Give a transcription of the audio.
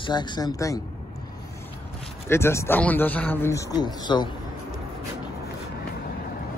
Exact same thing. It just, that one doesn't have any screw. So.